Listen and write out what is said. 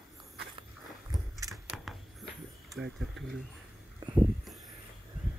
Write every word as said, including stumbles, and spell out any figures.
Belajar dulu.